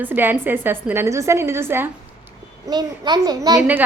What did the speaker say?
చూసి డ్యాన్స్ వేసేస్తుంది. నన్ను చూసా, నిన్ను చూసా? నిన్ను.